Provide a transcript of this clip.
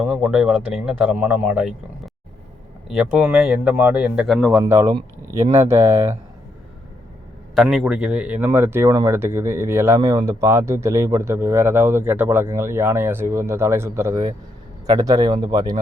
கொண்டு போய் வளர்த்துனீங்கன்னா தரமான மாடாயிக்கும். எப்போவுமே எந்த மாடு எந்த கன்று வந்தாலும் என்ன தண்ணி குடிக்குது, எந்த மாதிரி தீவனம் எடுத்துக்குது, இது எல்லாமே வந்து பார்த்து தெளிவுபடுத்த. வேறு ஏதாவது கெட்ட பழக்கங்கள், யானை அசைவு, இந்த தலை சுற்றுறது, கடுத்தரை வந்து பார்த்திங்கன்னா.